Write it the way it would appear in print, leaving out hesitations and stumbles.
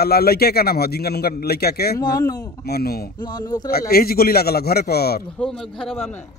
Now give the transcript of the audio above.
लड़का का नाम है जिनका उनका लड़का के? मनु। मनु। मनु ओकरे। यही जी गोली लागल घरे पर? घरवा में।